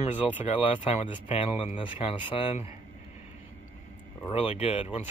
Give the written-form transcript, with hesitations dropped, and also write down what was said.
Results I got last time with this panel and this kind of sun. Really good. Once